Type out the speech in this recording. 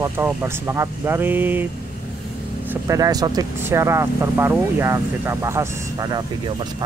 Foto bersemangat dari sepeda Exotic Sierra terbaru yang kita bahas pada video bersemangat.